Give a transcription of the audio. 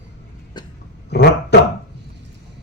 ரத்தம்.